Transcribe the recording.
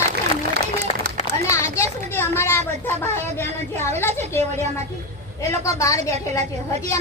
છે મોટીની. અને આજે સુધી અમારા આ બધા ભાઈઓ બહેનો જે આવેલા છે કેવડિયામાંથી, એ લોકો બહાર બેઠેલા છે હજી.